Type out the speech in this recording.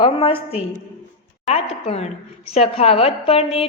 અમસ્તી વાત પણ સખાવત પરની.